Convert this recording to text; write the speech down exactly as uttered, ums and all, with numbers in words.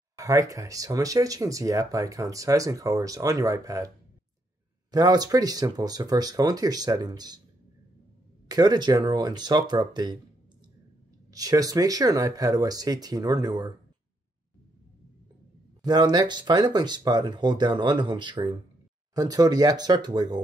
Alright guys, so I'm going to show you how to change the app icon size and colors on your iPad. Now it's pretty simple, so first go into your settings, go to General and Software Update. Just make sure on iPadOS eighteen or newer. Now next, find a blank spot and hold down on the home screen until the app starts to wiggle.